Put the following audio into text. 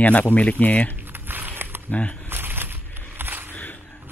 Ini anak pemiliknya ya. Nah.